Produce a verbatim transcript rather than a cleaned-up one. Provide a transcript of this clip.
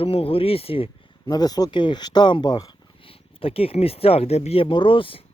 Горісі на високих штамбах, в таких місцях, де б'є мороз.